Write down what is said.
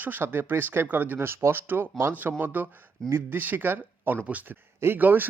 সাথে প্রেসক্রাইব করার জন্য স্পষ্ট মানসম্মত নির্দেশিকার অনুপস্থিতি। এই গবেষণা।